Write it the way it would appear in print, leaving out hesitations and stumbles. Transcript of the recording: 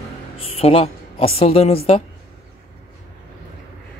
Sola asıldığınızda.